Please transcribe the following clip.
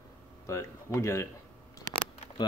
But we'll get it.